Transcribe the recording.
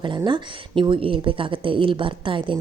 ನೀವು ಹೇಳ್ಬೇಕಾಗತ್ತೆ. ಇಲ್ಲಿ ಬರ್ತಾ ಇದೆ.